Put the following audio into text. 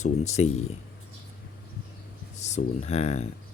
04 05